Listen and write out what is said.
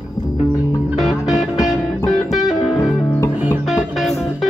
(no speech)